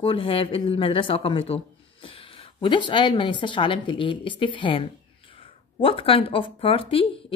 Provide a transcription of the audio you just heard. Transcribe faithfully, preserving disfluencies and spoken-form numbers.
School have اللي المدرسة أقامته؟ وده سؤال ما ننساش علامة الايه؟ الاستفهام. What kind of party؟